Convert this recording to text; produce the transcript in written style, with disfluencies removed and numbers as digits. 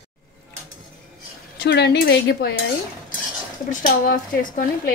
చూడండి, వేగిపోయాయి. ఇప్పుడు స్టవ్ ఆఫ్ చేసుకొని ప్లేట్.